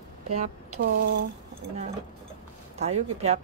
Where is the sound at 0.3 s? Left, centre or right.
Right.